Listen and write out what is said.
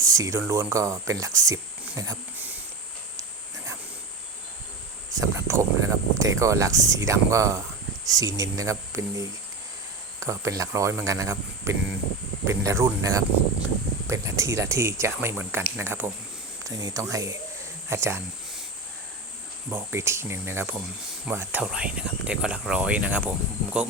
สีล้วนๆก็เป็นหลักสิบนะครับ สำหรับผมนะครับ แต่ก็หลักสีดำก็สีนิลนะครับ เป็นอีก ก็เป็นหลักร้อยเหมือนกันนะครับ เป็นละรุ่นนะครับ เป็นละที่ละที่จะไม่เหมือนกันนะครับ ผมทีนี้ต้องให้อาจารย์ บอกอีกทีหนึ่งนะครับ ผมว่าเท่าไหร่นะครับ แต่ก็หลักร้อยนะครับ ผมก็